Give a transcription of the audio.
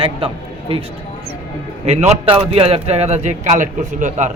একদম ফিক্সড। এই নটটা 2000 টাকা যে কালেক্ট করছিল তার।